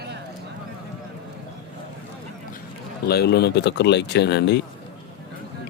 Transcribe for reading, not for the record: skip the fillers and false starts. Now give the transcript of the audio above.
లైవ్లో ఉన్న ప్రతి ఒక్కరు లైక్ చేయండి.